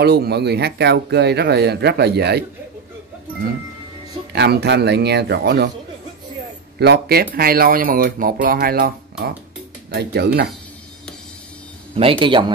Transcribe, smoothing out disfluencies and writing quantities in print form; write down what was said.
Luôn, mọi người hát karaoke rất là dễ. Ừ. Âm thanh lại nghe rõ nữa. Lo kép hai lo nha mọi người, một lo hai lo. Đó, đây chữ nè. Mấy cái dòng.